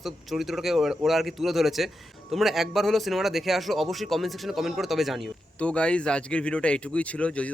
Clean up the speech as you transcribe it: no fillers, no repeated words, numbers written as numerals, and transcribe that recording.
চরিত্রটাকে ওরা আর কি তুলে ধরেছে। তোমরা একবার হলেও সিনেমাটা দেখে আসো, অবশ্যই কমেন্ট সেকশনে কমেন্ট করে তবে জানিও। তো গাইজ, আজকের ভিডিওটা এইটুকুই ছিল। যদি